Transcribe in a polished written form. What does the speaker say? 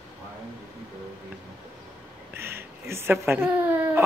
He's so funny.